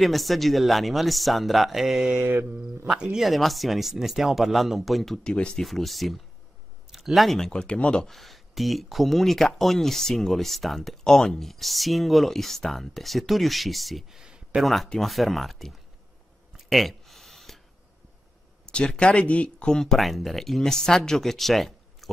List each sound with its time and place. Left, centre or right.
0.0 s speech: centre
5.2 s speech: centre
5.6 s speech: centre
7.5 s speech: centre
8.0 s speech: centre
14.2 s a sound: centre
14.6 s speech: centre
16.5 s a sound: centre
18.7 s speech: centre